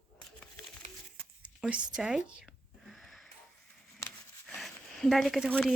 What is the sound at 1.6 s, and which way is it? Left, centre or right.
Speech, centre.